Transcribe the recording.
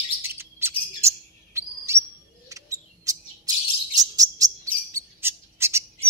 (no speech)